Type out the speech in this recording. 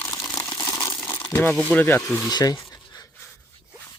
Nie ma w ogóle wiatru dzisiaj.